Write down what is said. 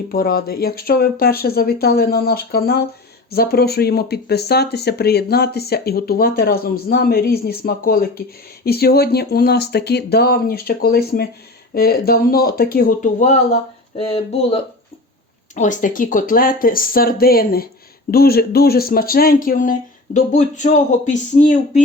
Поради. Якщо ви вперше завітали на наш канал, запрошуємо підписатися, приєднатися і готувати разом з нами різні смаколики. І сьогодні у нас такі давні, ще колись ми давно такі готувала, були ось такі котлети з сардини. Дуже, дуже смачненькі вони, до будь-чого, піснів.